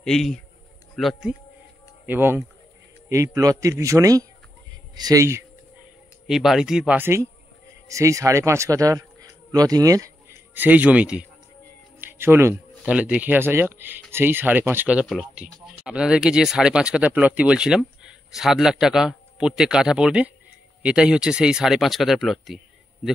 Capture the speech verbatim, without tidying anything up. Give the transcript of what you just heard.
এই প্লটটি এবং এই প্লটটির পিছনেই সেই এই বাড়িটির পাশেই সেই সাড়ে পাঁচ কাঠার প্লটিংয়ের সেই জমিটি। চলুন তাহলে দেখে আসা যাক সেই সাড়ে পাঁচ কাঠা প্লটটি। আপনাদেরকে যে সাড়ে পাঁচ কাঠা প্লটটি বলছিলাম, সাত লাখ টাকা প্রত্যেক কাঠা পড়বে, এটাই হচ্ছে সেই সাড়ে পাঁচ কাঠার প্লটটি।